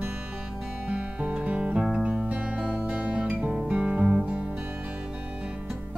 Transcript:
(no speech)